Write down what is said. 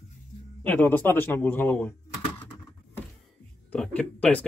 Этого достаточно будет с головой. Так, китайская.